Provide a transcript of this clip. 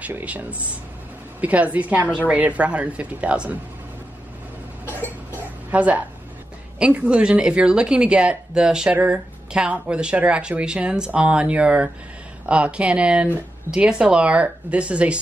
Actuations, because these cameras are rated for 150,000. How's that? In conclusion, if you're looking to get the shutter count or the shutter actuations on your Canon DSLR, this is a